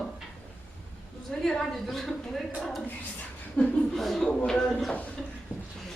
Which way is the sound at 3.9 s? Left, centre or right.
Centre.